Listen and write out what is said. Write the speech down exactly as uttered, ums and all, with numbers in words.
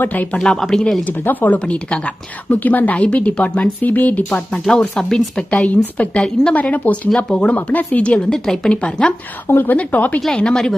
Try பண்ணலாம் அப்படிங்கிற eligible தான் ஃபாலோ பண்ணிட்டு இருக்காங்க. முக்கியமா இந்த IP department, CBI டிபார்ட்மெண்ட்லாம் ஒரு sub inspector, inspector இந்த மாதிரியான போஸ்டிங்லாம் போகணும் அப்படின்னா சிஜிஎல் வந்து ட்ரை பண்ணி பாருங்க. உங்களுக்கு வந்து டாபிக்லாம் என்ன மாதிரி.